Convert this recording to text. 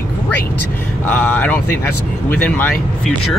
Great. I don't think that's within my future.